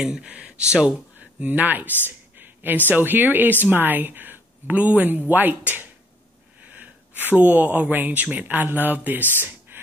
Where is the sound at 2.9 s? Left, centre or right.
Right.